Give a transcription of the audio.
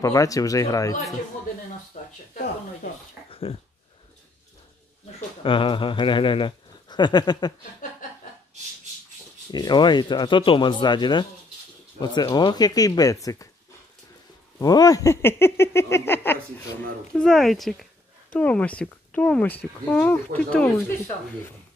Побачив, вже й грається. Плаче, моди не настача. Так воно є. Ну що там? Ага, гля, гля, гля. Ой, а то Томас ззаді, да? Оце, ох, який бецик. Ой, Он будет проситься на руки. Зайчик. Томасик, Томасик. Ох ти, Томасик. Сам.